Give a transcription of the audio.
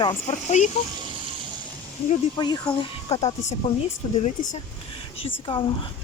Транспорт поїхав. Люди поїхали кататися по місту, дивитися, що цікаво.